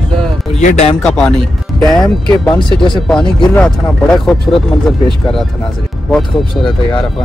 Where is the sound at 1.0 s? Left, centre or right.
Centre.